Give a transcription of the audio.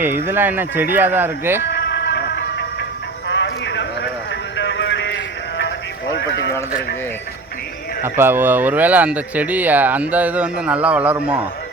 இதெல்லாம் என்ன செடியாக தான் இருக்குது? தோள்பட்டிக்கு வளர்ந்துருக்கு. அப்போ ஒருவேளை அந்த செடி அந்த இது வந்து நல்லா வளருமோ?